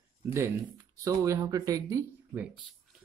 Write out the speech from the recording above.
Then so we have to take the weights.